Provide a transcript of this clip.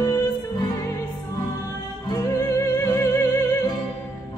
His grace on thee.